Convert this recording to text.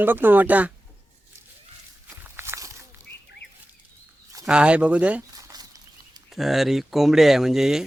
बघ ना मोठा काय आहे बघू दे. तर ही कोंबडी आहे, म्हणजे.